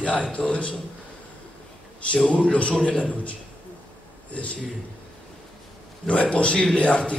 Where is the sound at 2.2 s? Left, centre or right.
Left.